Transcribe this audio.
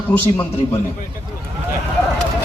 કૃષિ મંત્રી બને.